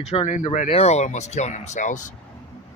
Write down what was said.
Turning into Red Arrow, almost killing themselves.